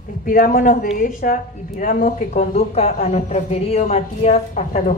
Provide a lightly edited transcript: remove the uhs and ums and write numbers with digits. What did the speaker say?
Despidámonos de ella y pidamos que conduzca a nuestro querido Matías hasta los